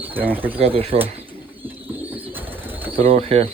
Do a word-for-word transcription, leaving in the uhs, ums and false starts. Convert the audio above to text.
Я вам хочу сказати, що трохи.